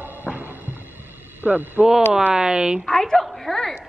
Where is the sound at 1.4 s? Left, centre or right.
Right.